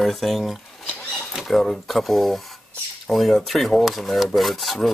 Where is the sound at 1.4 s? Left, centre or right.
Centre.